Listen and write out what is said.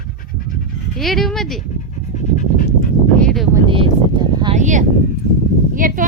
Video मध्ये, video मध्ये यायचं त्याला. हा, ये ये.